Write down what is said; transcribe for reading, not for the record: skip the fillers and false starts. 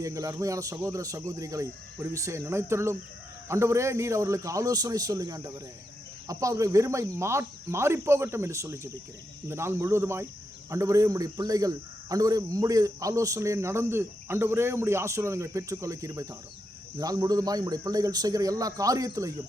எங்கள் அருமையான சகோதர சகோதரிகளை ஒரு விஷயம் நினைத்தருளும் ஆண்டவரே. நீர் அவர்களுக்கு ஆலோசனை சொல்லுங்க ஆண்டவரே. அப்பா, அவர்கள் வெறுமை மாறி போகட்டும் என்று சொல்லி ஜெபிக்கிறேன். இந்த நாள் முழுவதுமாய் ஆண்டவரே, உம்முடைய பிள்ளைகள் ஆண்டவரே உம்முடைய ஆலோசனையை நடந்து ஆண்டவரே உம்முடைய ஆசீர்வாதங்களை பெற்றுக்கொள்ள கிருபை தாரும். இந்த நாள் முழுவதுமாய் உம்முடைய பிள்ளைகள் செய்கிற எல்லா காரியத்திலையும்.